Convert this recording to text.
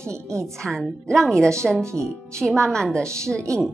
一餐，让你的身体去慢慢的适应。